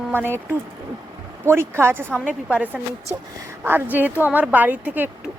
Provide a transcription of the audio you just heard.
মানে একটু পরীক্ষা আছে সামনে, প্রিপারেশান নিচ্ছে। আর যেহেতু আমার বাড়ি থেকে একটু।